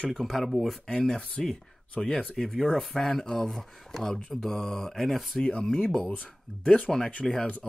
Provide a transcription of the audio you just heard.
Compatible with NFC. So yes, if you're a fan of the NFC Amiibos, this one actually has a